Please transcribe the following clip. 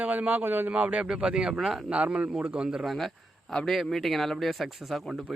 கொஞ்சமாக கொஞ்சம் கொஞ்சமாக அப்படியே அப்படியே பார்த்தீங்க அப்படின்னா நார்மல் மூடுக்கு வந்துடுறாங்க. அப்படியே மீட்டிங்கை நல்லபடியாக சக்ஸஸாக கொண்டு போய்.